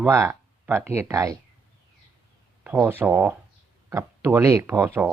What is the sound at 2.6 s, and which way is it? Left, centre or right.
Speech, centre.